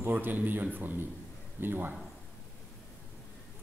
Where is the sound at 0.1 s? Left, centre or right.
Right.